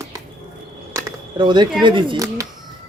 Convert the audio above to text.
এটা ওদের কিনে দিচ্ছি।